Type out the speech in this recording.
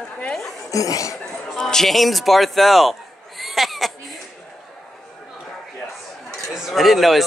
Okay. James Barthel. I didn't know his